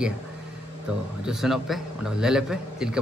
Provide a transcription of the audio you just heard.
To huju senoq pe, ondo lele pe, chilka.